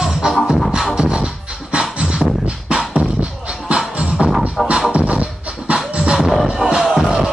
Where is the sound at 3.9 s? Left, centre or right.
Right.